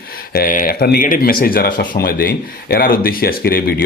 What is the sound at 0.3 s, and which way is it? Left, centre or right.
Speech, left.